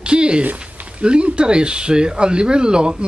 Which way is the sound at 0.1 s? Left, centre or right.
Right.